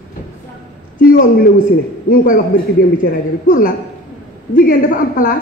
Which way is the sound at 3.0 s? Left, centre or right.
Left.